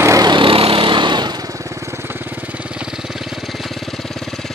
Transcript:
(no speech)